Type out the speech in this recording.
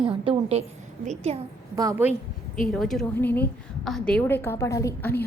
అంటూ ఉంటే విద్య బాబోయ్ ఈరోజు రోహిణిని ఆ దేవుడే కాపాడాలి అని.